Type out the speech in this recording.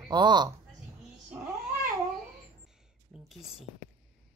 어. 민키씨.